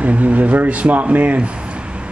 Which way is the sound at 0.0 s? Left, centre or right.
Right.